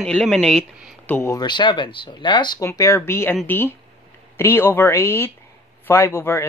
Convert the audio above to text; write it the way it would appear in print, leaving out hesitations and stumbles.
Eliminate 2 over 7. So last, compare B and D. 3 over 8, 5 over